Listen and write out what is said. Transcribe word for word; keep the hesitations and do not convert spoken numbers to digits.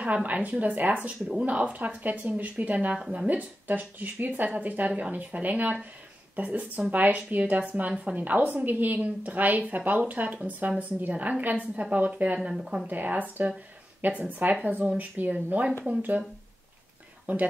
Haben eigentlich nur das erste Spiel ohne Auftragsplättchen gespielt, danach immer mit. Das, die Spielzeit hat sich dadurch auch nicht verlängert. Das ist zum Beispiel, dass man von den Außengehegen drei verbaut hat, und zwar müssen die dann angrenzend verbaut werden. Dann bekommt der erste jetzt in Zwei-Personen-Spielen neun Punkte und der